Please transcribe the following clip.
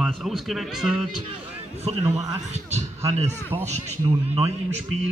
Ausgewechselt für die Nummer 8, Hannes Borscht, nun neu im Spiel.